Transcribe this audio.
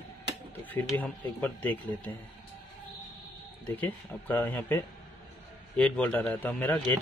तो फिर भी हम एक बार देख लेते हैं। देखिए आपका यहाँ पे 8 वोल्ट आ रहा है, तो मेरा गेट।